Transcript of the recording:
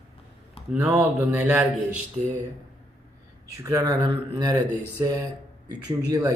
Ne oldu, neler geçti? Şükran Hanım neredeyse 3. yıla.